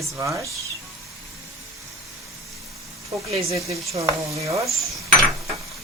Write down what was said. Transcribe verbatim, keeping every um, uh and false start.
Var. Çok lezzetli bir çorba oluyor.